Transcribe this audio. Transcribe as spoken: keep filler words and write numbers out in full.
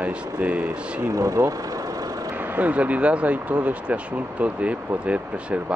Este sínodo. Bueno, en realidad hay todo este asunto de poder preservar.